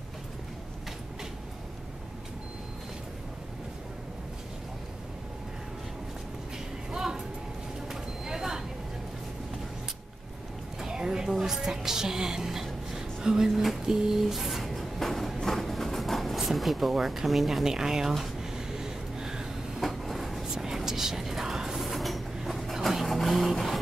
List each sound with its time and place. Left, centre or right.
6.9 s music: centre
7.9 s vehicle: centre
10.8 s a sound: centre
15.4 s speech: centre
18.8 s gasp: centre
19.8 s vehicle: centre
20.6 s train: centre